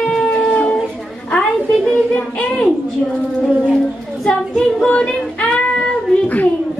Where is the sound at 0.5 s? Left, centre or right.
Centre.